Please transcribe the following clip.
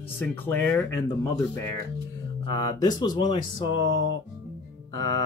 Sinclair and the Mother Bear. This was one I saw.